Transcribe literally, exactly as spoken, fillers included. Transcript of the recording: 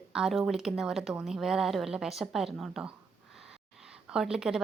ആരോ വിളിക്കുന്ന പോലെ തോന്നി. വേറെ ആരുമല്ല, വിശപ്പായിരുന്നു കേട്ടോ. ഹോട്ടലിൽ കയറി.